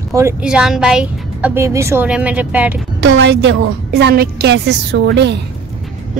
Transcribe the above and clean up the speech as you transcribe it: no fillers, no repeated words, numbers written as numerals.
और ईजान भाई अभी भी सो रहे हैं मेरे पैर। तो गाइस देखो ईजान भाई कैसे सो रहे हैं।